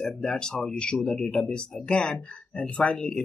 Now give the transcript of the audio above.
And that's how you show the database again. And finally,